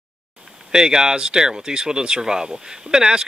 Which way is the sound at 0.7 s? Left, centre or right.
Centre.